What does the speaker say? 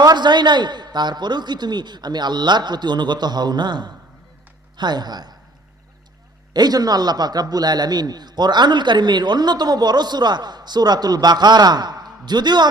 যায় নাই, তারপরেও কি তুমি আমি আল্লাহর প্রতি অনুগত হও না? হায় হায়। এই জন্য আল্লাহ পাক রাব্বুল আলামিন কোরআনুল কারীমের অন্যতম বড় সূরা সূরাতুল বাকারা, যদিও।